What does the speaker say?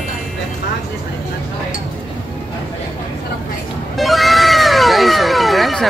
Guys, so ito sa